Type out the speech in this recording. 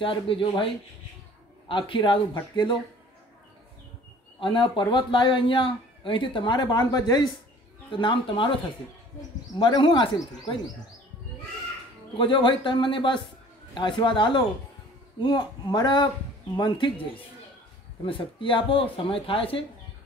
વિચાર કે જો ભાઈ, આખી રાત હું ભટકેલો અને પર્વત લાવ્યો અહીંયા, અહીંથી તમારે બાણ પર જઈશ તો નામ તમારો થશે, મારે શું હાસિલ થયું? કંઈ નહીં. તો જો ભાઈ, તમે મને બસ આશીર્વાદ આલો, હું મારા મનથી જ જઈશ, તમે શક્તિ આપો, સમય થાય છે.